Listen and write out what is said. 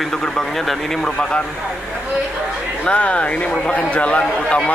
Pintu gerbangnya, dan ini merupakan jalan utama.